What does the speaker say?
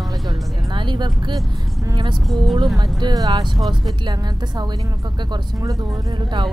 നോളജുള്ളത്. എന്നാലും ഇവർക്ക് ഇങ്ങനെ സ്കൂളും മറ്റ് ഹോസ്പിറ്റൽ അങ്ങനത്തെ സൗകര്യങ്ങൾക്കൊക്കെ കുറച്ചും കൂടി ദൂരെ ഒരു ടൗൺ.